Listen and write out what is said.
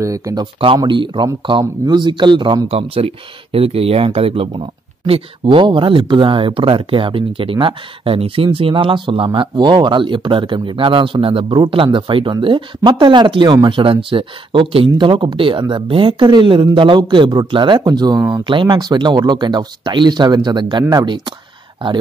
Kind of comedy rom com, musical rom com. சரி, எதுக்கு ஏன் கதைக்குள்ளே போனோம்? ஓவரால் எப்படா இருக்குது அப்படின்னு கேட்டிங்கன்னா, நீ சீன் சீனாலாம் சொல்லாமல் ஓவரால் எப்படா இருக்கு அப்படின்னு கேட்டிங்கன்னா, அதான் சொன்னேன், அந்த ப்ரூட்டல் அந்த ஃபைட் வந்து மற்ற எல்லா இடத்துலையும் மெஷர்டாக இருந்துச்சு. ஓகே, இந்த அளவுக்கு அப்படியே அந்த பேக்கரியில் இருந்த அளவுக்கு ப்ரூட்டலாக கொஞ்சம் கிளைமேக்ஸ் ஃபைட்லாம் ஓரளவுக்கு கைண்ட் ஆஃப் ஸ்டைலிஷாக இருந்துச்சு. அந்த கன்னை அப்படி அப்படி.